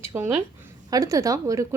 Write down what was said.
வச்சுக்கோங்க. அடுத்ததாக ஒரு